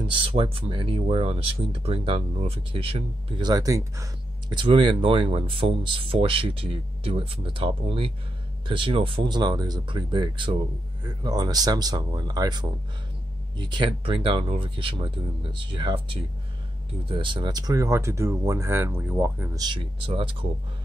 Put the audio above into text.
Swipe from anywhere on the screen to bring down the notification, because I think it's really annoying when phones force you to do it from the top only, because you know phones nowadays are pretty big. So on a Samsung or an iPhone, you can't bring down notification by doing this. You have to do this, and that's pretty hard to do one hand when you're walking in the street. So that's cool.